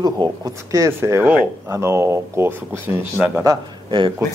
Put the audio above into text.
る方、骨形成を、こう促進しながら、骨